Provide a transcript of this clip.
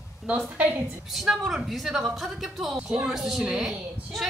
너 스타일이지. 시나모롤 빗에다가 카드캡터 거울을 쓰시네. 취향.